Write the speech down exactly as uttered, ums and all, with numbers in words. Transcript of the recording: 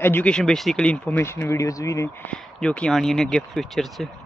Education basically information videos وی نیں جو کہ آؤنیاں نیں اگے فیوچر چ۔